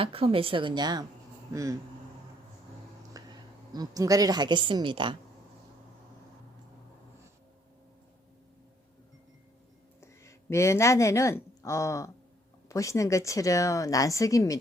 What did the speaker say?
이만큼 해서 그냥 분갈이를 하겠습니다. 면 안에는 보시는 것처럼 난석입니다.